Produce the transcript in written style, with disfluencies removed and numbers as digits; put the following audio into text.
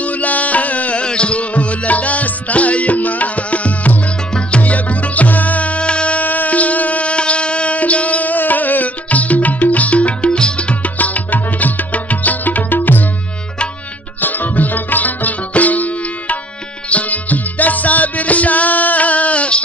ټوله دا ستایمه یا قربان. د صابر شاه.